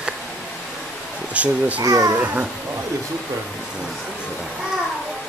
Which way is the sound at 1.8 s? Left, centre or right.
Right.